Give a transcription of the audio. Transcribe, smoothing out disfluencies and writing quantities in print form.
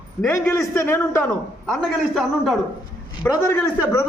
నేను గెలిస్తే నేనుంటాను, అన్న గెలిస్తే అన్న ఉంటాడు, బ్రదర్ గెలిస్తే బ్రదర్.